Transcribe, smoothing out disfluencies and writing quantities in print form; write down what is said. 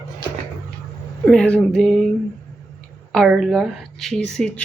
Meron ding Arla Cheesy.